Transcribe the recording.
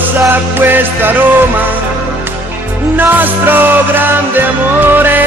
Questa Roma, nostro grande amore.